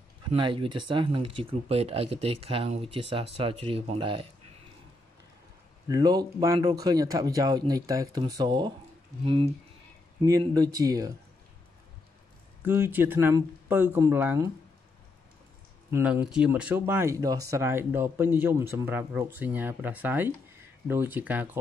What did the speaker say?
ផ្នែកវិទ្យាសាស្ត្រនិងជាគ្រូពេទ្យឯកទេសខាងវិទ្យាសាស្ត្រស្រាវជ្រាវផងដែរ។ លោកបានរកឃើញអត្ថប្រយោជន៍នៃតែខ្ទឹមសមានដូចជា គឺជាថ្នាំប៉ូវកម្លាំងនិងជាមធ្យោបាយដោះស្រាយដ៏ពេញនិយមសម្រាប់រោគសញ្ញាផ្ដាសាយដូចជាការក